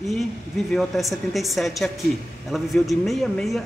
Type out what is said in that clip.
E viveu até 77 aqui. Ela viveu de 66